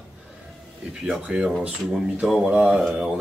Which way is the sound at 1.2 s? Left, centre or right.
Right.